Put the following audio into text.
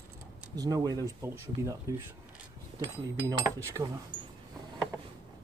There's no way those bolts should be that loose. It's definitely been off this cover.